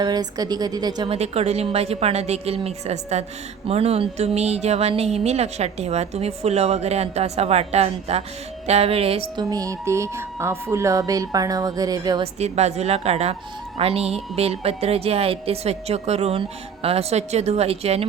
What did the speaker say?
त्यावेळेस कधी कधी त्याच्यामध्ये कडुलिंबाची पानं देखील मिक्स असतात. म्हणून तुम्ही जेव्हा नेहमी लक्षात ठेवा, तुम्ही फुलं वगैरे आणता, असा वाटा आणता, त्यावेळेस तुम्ही ती फुलं, बेलपानं वगैरे व्यवस्थित बाजूला काढा आणि बेलपत्र जे आहेत ते स्वच्छ करून स्वच्छ धुवायचे आणि.